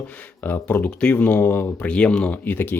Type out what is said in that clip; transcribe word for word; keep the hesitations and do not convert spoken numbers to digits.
е, продуктивно, приємно і таке.